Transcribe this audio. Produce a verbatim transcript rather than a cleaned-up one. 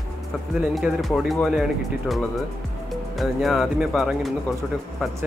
സത്യത്തിൽ എനിക്കതൊരു പൊടി പോലെയാണ് കിട്ടിയിട്ടുള്ളത്. ഞാൻ ആദ്യമേ പറഞ്ഞിരുന്നു കുറച്ചുകൂടി പച്ച.